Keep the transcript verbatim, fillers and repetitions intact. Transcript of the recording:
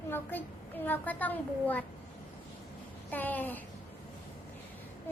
เราก็เราก็ต้องบวช แต่